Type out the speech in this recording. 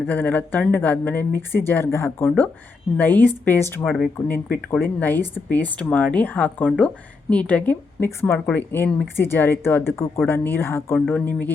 ಅದನ್ನೆಲ್ಲ ತಣ್ಣಗಾದ್ಮೇಲೆ ಮಿಕ್ಸಿ ಜಾರ್ಗೆ ಹಾಕ್ಕೊಂಡು ನೈಸ್ ಪೇಸ್ಟ್ ಮಾಡಬೇಕು. ನೆನ್ಪಿಟ್ಕೊಳ್ಳಿ, ನೈಸ್ ಪೇಸ್ಟ್ ಮಾಡಿ ಹಾಕ್ಕೊಂಡು ನೀಟಾಗಿ ಮಿಕ್ಸ್ ಮಾಡ್ಕೊಳ್ಳಿ. ಏನು ಮಿಕ್ಸಿ ಜಾರಿತ್ತು ಅದಕ್ಕೂ ಕೂಡ ನೀರು ಹಾಕ್ಕೊಂಡು ನಿಮಗೆ.